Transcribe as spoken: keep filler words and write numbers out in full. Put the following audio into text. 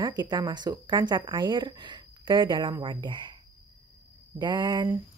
Kita masukkan cat air ke dalam wadah. Dan